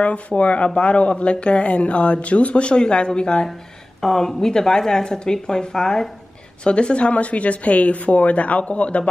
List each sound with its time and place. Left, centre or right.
0.4 s a woman's voice: left
4.0 s speech: centre
6.6 s a woman's voice: left